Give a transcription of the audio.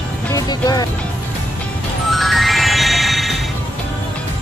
Baby girl.